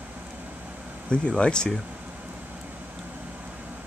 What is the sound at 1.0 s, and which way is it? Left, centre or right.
Speech, left.